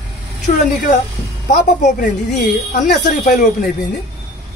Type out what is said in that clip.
చూడండి, ఇక్కడ popup open అయింది. ఇది unnecessary file open అయిపోయింది.